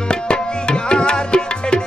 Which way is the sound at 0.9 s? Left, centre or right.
Left.